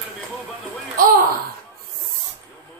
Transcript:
Oh!